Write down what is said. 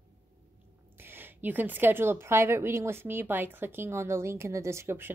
You can schedule a private reading with me by clicking on the link in the description.